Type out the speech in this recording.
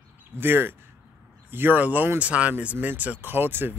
Your alone time is meant to cultivate.